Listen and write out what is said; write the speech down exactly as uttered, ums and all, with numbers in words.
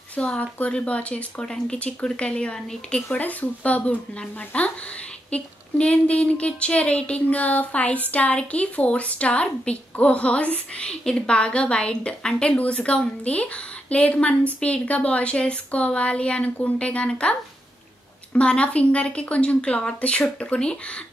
So ఆకుకూరలు బాగా చేసుకోవడానికి, చిక్కుడుకాయలు ఇవన్నిటికీ కూడా సూపర్బ్ ఉంటుంది అనమాట. నేను దీనికి ఇచ్చే rating five స్టార్కి four star, because ఇది బాగా వైడ్ అంటే లూజ్గా ఉంది. లేదు మనం స్పీడ్గా బాయిల్ చేసుకోవాలి అనుకుంటే కనుక మన ఫింగర్కి కొంచెం క్లాత్ చుట్టుకుని.